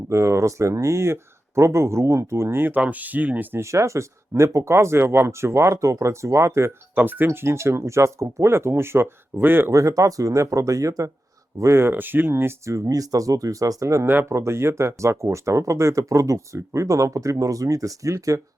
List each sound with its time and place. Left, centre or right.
0.1 s speech: right; by 3.6 s centre
3.6 s speech: right
6.9 s speech: right
7.3 s speech: right
9.7 s speech: right
11.6 s speech: right